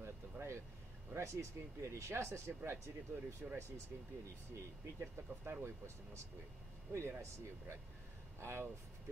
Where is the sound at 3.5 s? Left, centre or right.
Right.